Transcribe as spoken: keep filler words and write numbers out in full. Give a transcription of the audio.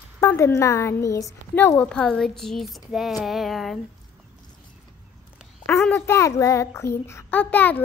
Bumping my knees, no apologies there. I'm a bad luck queen, a bad